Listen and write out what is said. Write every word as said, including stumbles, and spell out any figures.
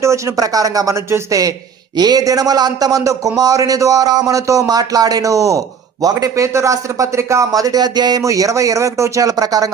వచనం ప్రకారంగా మనం చూస్తే, ఈ దినముల అంతమందు కుమారుని ద్వారా మనతో మాట్లాడెను. ఒకటి పేతురు రాసిన పత్రిక మొదటి అధ్యాయము ఇరవై ఇరవై ఒకటి వచనాల ప్రకారంగా.